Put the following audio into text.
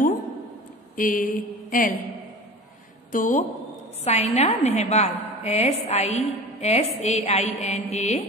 तो साइना नेहवाल, SAINA।